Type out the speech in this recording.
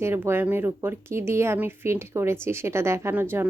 বয়ামের উপর কি দিয়ে আমি প্রিন্ট করেছি সেটা দেখানোর জন্য।